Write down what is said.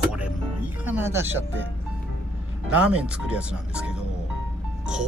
これもういいかな、出しちゃって。ラーメン作るやつなんですけど、こ